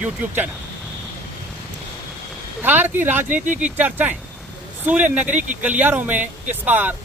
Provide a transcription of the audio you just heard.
YouTube channel. Thar की राजनीति की चर्चाएं सूर्य नगरी की गलियारों में इस बार।